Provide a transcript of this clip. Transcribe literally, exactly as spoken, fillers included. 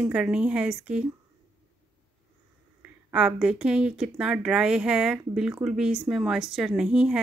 करनी है इसकी। आप देखें ये कितना ड्राई है, बिल्कुल भी इसमें मॉइस्चर नहीं है।